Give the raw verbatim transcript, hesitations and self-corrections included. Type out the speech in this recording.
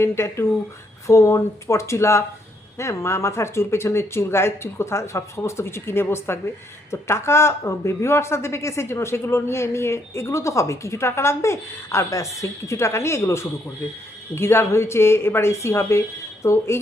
Tattoo, phone, পরচুলা, হ্যাঁ, মা মাথার চুল, পেছনের চুল, গায়ের চুল, কোথায় সব সমস্ত কিছু কিনে বসে থাকবে। তো টাকা ভিউয়ার্সরা দেবে কেসের জন্য, সেগুলো নিয়ে নিয়ে এগুলো তো হবে, কিছু টাকা রাখবে আর ব্যাস, সেই কিছু টাকা নিয়ে এগুলো শুরু করবে। গিজার হয়েছে, এবার এসি হবে, তো এই।